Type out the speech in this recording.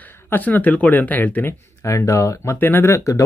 ಅಷ್ಟನ್ನು ತಿಳ್ಕೊಳ್ಳಿ ಅಂತ ಹೇಳ್ತೀನಿ. ಆ್ಯಂಡ್ ಮತ್ತೇನಾದರೆ.